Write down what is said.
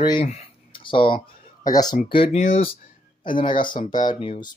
So I got some good news and then I got some bad news.